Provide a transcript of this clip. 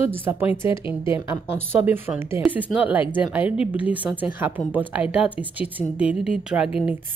So disappointed in them. I'm unsubbing from them. This is not like them. I really believe something happened, but I doubt it's cheating. They really dragging it.